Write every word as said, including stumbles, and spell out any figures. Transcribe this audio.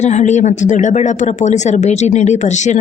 ಹಳ್ಳಿ ಮತ್ತು ದೊಡ್ಡಬಳ್ಳಾಪುರ ಪೊಲೀಸರು ಭೇಟಿ ನೀಡಿ ಪರಿಶೀಲನೆ.